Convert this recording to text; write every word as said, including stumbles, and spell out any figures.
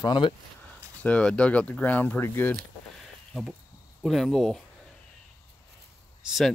Front of it. So I dug up the ground pretty good. I put in a little